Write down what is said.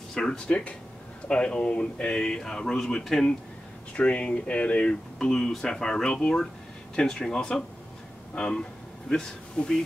Third stick. I own a rosewood 10 string and a blue sapphire railboard 10 string also. This will be